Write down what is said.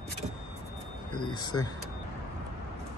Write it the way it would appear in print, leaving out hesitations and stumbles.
¿Qué dice?